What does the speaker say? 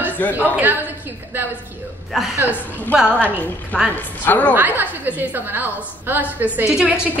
Was cute. Okay. That was a cute. That was cute. That was sweet. Well, I mean, come on. It's the truth. I don't know. I thought she was going to say something else. I thought she was going to say. Did you actually